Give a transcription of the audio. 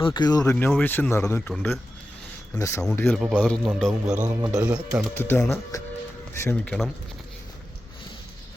അതൊക്കെ റിനോവേഷൻ നടന്നിട്ടുണ്ട്. എന്റെ സൗണ്ട് ചിലപ്പോൾ പതറുന്നുണ്ടാവും, വേറെ ഒന്നും കൊണ്ടല്ല, തണുത്തിട്ടാണ്, ക്ഷമിക്കണം.